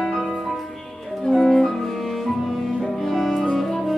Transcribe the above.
(no speech)